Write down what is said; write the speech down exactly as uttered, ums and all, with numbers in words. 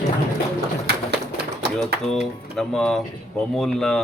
ಇವತ್ತು ನಮ್ಮ ಬಮೂಲ್ನ.